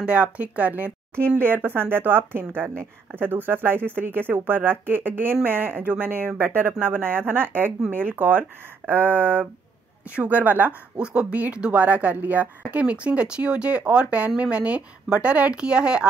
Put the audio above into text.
है आप थिक कर लें, थिन लेयर पसंद है तो आप थिन कर लें। अच्छा, दूसरा स्लाइस इस तरीके से ऊपर रख के अगेन मैं जो मैंने बैटर अपना बनाया था ना, एग मिल्क और शुगर वाला, उसको बीट दोबारा कर लिया ताकि मिक्सिंग अच्छी हो जाए। और पैन में मैंने बटर ऐड किया है।